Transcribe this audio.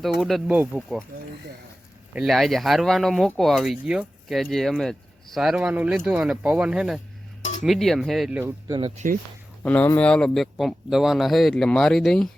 તો ઉડદ બહુ ભૂકો, એટલે આજે હારવાનો મોકો આવી ગયો કે આજે અમે સારવાનું લીધું અને પવન હે ને મીડિયમ હે એટલે ઉડતો નથી. અને અમે હાલો બે પંપ દવાના હે એટલે મારી દઈ.